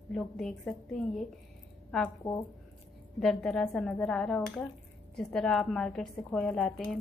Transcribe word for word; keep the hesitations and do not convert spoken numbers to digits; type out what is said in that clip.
लोग देख सकते हैं, ये आपको दरदरा सा नज़र आ रहा होगा। जिस तरह आप मार्केट से खोया लाते हैं।